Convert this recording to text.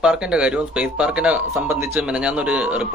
പാർക്കിന്റെ കാര്യവും സ്പേസ് പാർക്കിനെ സംബന്ധിച്ച് മിനഞ്ഞാന്നൊരു.